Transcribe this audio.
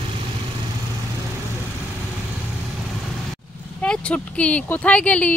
এই ছুটকি কোথায় গেলি?